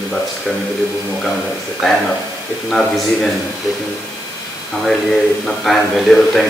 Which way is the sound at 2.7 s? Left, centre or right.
Centre.